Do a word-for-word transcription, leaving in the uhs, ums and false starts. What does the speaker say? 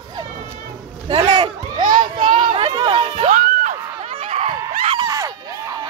Dale. ¡Eso! ¡Eso!